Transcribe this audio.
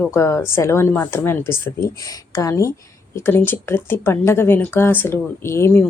ఒక సెలవు అని మాత్రమే అనిపిస్తుంది. కానీ ఇక్కడ నుంచి ప్రతి పండగ వెనుక అసలు ఏమి.